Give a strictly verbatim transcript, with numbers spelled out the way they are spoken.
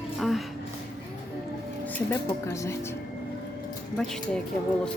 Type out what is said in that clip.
А себе показати. Бачите, як я волос.